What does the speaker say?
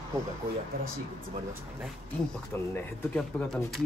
今回こういう新しいグッズもありますからね。インパクトのね、ヘッドキャップ型の T